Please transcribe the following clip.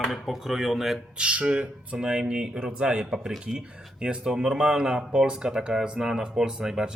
Mamy pokrojone trzy co najmniej rodzaje papryki. Jest to normalna polska, taka znana w Polsce najbardziej.